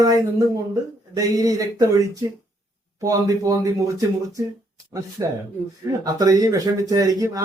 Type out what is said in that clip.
നിന്നുകൊണ്ട് ഡെയിലി രക്തമൊഴിച്ച് പോന്തി പോന്തി മുറിച്ച് മുറിച്ച്, മനസ്സിലായോ? അത്രയും വിഷമിച്ചായിരിക്കും.